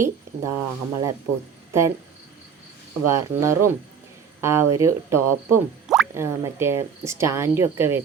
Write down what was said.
ഇതാ നമ്മളെ പുത്തൻ വർണറും ആ ഒരു ടോപ്പും മറ്റേ സ്റ്റാൻഡും ഒക്കെ.